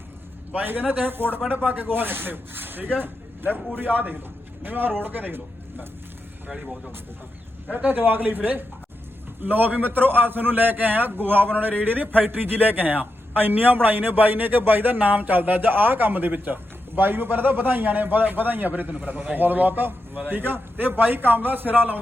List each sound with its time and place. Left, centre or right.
0.5 s speech: right
7.9 s speech: right